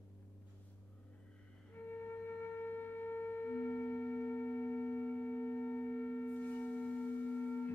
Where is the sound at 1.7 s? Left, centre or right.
Left.